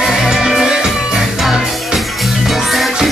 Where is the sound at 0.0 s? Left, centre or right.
Centre.